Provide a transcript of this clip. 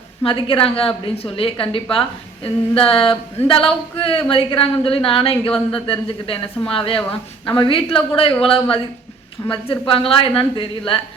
மதிக்கிறாங்க அப்படின்னு சொல்லி. கண்டிப்பாக இந்த இந்த அளவுக்கு மதிக்கிறாங்கன்னு சொல்லி நானே இங்கே வந்து தெரிஞ்சுக்கிட்டேன். நெசமாவே நம்ம வீட்டில் கூட இவ்வளோ மதிச்சிருப்பாங்களா என்னன்னு தெரியல.